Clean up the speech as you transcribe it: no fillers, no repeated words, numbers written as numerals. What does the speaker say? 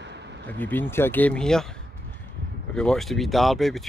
Have you been to a game here? Have you watched the wee derby between